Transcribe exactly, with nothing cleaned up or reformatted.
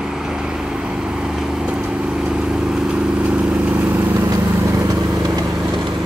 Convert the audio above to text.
(no speech)